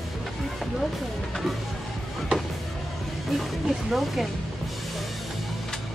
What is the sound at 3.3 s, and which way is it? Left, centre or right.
Music, centre.